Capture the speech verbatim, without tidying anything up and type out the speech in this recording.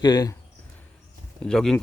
Jogging.